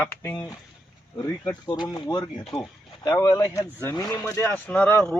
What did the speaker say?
Grafting रिकट करून वर घेतो, त्यावेळेला ह्या जमिनीमध्ये असणारा.